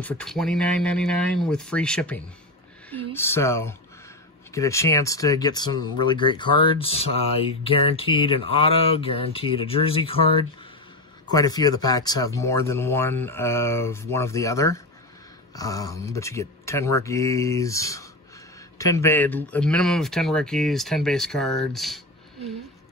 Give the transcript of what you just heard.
For $29.99 with free shipping. So get a chance to get some really great cards. You guaranteed an auto, guaranteed a jersey card. Quite a few of the packs have more than one of one of the other. But you get 10 rookies, a minimum of 10 rookies, 10 base cards.